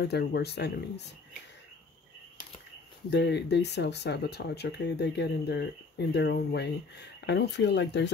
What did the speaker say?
Their worst enemies. They self-sabotage, okay? They get in their own way. I don't feel like there's